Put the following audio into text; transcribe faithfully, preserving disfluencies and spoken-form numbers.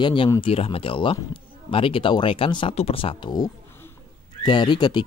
Yang dirahmati Allah, mari kita uraikan satu persatu dari ketiga.